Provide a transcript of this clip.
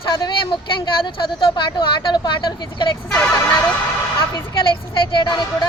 చదువే ముఖ్యం కాదు, చదువుతో పాటు ఆటలు పాటలు, ఫిజికల్ ఎక్సర్సైజ్ అన్నారు. ఆ ఫిజికల్ ఎక్సర్సైజ్ చేయడానికి కూడా.